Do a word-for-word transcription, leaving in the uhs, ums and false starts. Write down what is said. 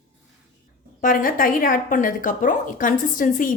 பாருங்கள், தயிர் ஆட் பண்ணதுக்கப்புறம் கன்சிஸ்டன்சி.